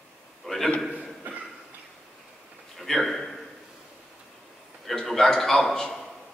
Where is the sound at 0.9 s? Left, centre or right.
Right.